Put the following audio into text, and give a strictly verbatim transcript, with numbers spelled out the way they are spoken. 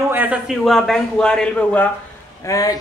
S S C हुआ, bank हुआ, railway हुआ।